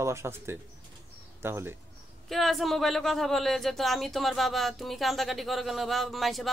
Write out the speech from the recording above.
বাবা সাজতে তাহলে? কেউ আছে মোবাইলে কথা বলে যে তো আমি তোমার বাবা, তুমি কান্দাকাটি করো কেন, বা মাইসে।